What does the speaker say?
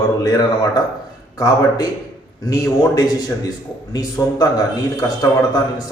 లేరన్నమాట. కాబట్టి నీ own decision తీసుకో. నీ సొంతంగా నేను కష్టపడతా, నేను.